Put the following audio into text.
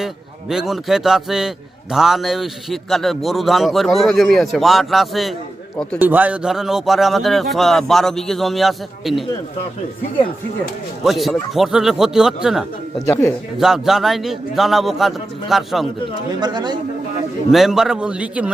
বেগুন ক্ষেত আছে, ধান এই শীতকালে বোরো ধান করবো। কতটা জমি আছে আপনার? পাট আছে। কত? দুই ভাই ধরেন ওপারে আমাদের 12 বিঘে জমি আছে। এই নিয়ে। ওই ফসলের ক্ষতি হচ্ছে না। যাকে জানাইনি, জানাবো কার সঙ্গে? মেম্বারে লিখে।